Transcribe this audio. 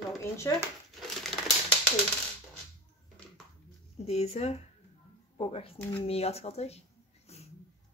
Nog eentje. Deze. Ook echt mega schattig.